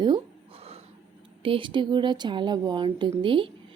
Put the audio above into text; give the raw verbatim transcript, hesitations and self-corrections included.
Taste కూడా చాలా బాగుంటుంది.